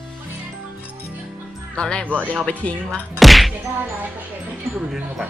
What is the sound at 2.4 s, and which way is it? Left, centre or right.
Speech, left.